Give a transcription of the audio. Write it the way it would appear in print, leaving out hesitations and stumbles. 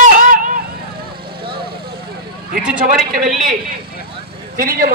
ఇటు చివరికి వెళ్ళి తిరిగి.